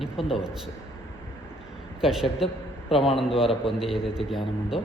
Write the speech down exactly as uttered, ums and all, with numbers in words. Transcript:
పొందవచ్చు. ఇక శబ్ద ప్రమాణం ద్వారా పొందే ఏదైతే జ్ఞానం ఉందో.